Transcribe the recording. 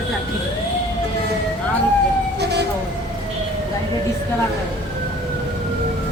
আর উঠবে সহজ। গাড়িটা ডিসকালার হয়।